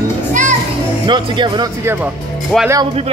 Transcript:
Not together, not together. All right, let other people.